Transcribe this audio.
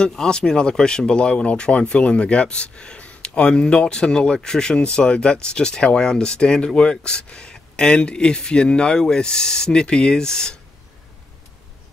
Ask me another question below and I'll try and fill in the gaps. I'm not an electrician, so that's just how I understand it works. And if you know where Snippy is,